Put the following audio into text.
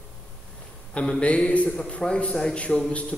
I'm amazed at the price I chose to